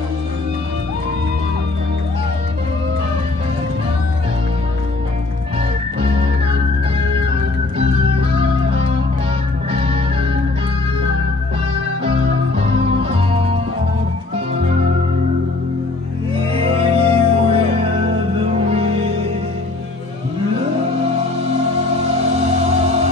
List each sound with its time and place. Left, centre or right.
8.2 s music: centre
16.5 s music: centre